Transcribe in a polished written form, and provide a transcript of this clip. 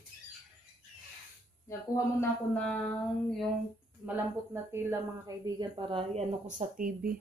Nakuha muna ako ng yung malambot na tela, mga kaibigan, para i-ano ko sa TV.